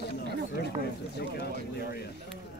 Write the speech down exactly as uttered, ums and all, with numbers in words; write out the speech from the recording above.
First we have to take out Illyria.